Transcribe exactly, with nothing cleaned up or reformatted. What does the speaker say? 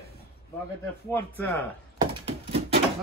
Bagă-te forță!